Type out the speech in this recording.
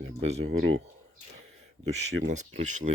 Без гороху. Дощі в нас пройшли.